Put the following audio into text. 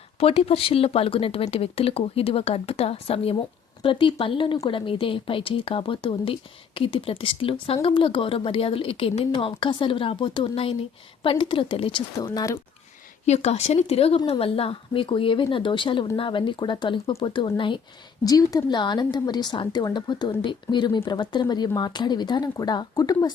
పోటీ పరీక్షల్లో పాల్గొన్నటువంటి వ్యక్తులకు ఇది ఒక అద్భుత సమయము. ప్రతి పనిలోనూ కూడా మీదే పైచేయి కాబోతూ ఉంది. కీర్తి ప్రతిష్టలు, సంఘంలో గౌరవ మర్యాదలు, ఇక ఎన్నెన్నో అవకాశాలు రాబోతూ ఉన్నాయని పండితులు తెలియజేస్తూ ఉన్నారు. ఈ యొక్క శని తిరోగమనం వల్ల మీకు ఏవైనా దోషాలు ఉన్నా అవన్నీ కూడా తొలగిపోతూ ఉన్నాయి. జీవితంలో ఆనందం మరియు శాంతి ఉండబోతుంది. మీరు మీ ప్రవర్తన మరియు మాట్లాడే విధానం కూడా కుటుంబ